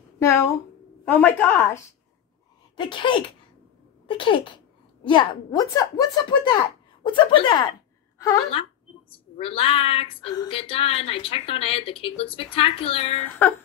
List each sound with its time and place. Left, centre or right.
0.2 s a woman's voice: centre
2.7 s a woman's voice: centre
9.1 s speech: left